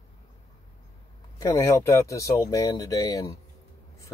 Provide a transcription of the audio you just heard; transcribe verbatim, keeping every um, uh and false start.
Kind of helped out this old man today and